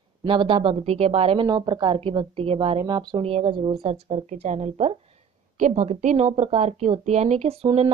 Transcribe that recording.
नवधा भक्ति के बारे में, 9 प्रकार की भक्ति के बारे में आप सुनिएगा जरूर सर्च करके चैनल पर कि भक्ति 9 प्रकार की होती है, यानी कि सुनना।